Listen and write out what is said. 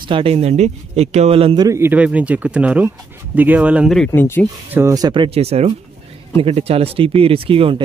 Start అయిందండి. ఎక్కే వాళ్ళందరూ ఇటువైపు నుంచి ఎక్కుతున్నారు, దిగే వాళ్ళందరూ ఇటు నుంచి. సో సెపరేట్ చేశారు, ఎందుకంటే చాలా స్టీపీ రిస్కీగా ఉంటాయి.